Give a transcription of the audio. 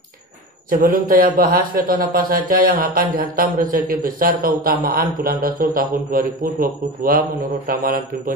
Sebelum saya bahas weton apa saja yang akan dihantam rezeki besar keutamaan bulan Rasul tahun 2022 menurut ramalan Primbon.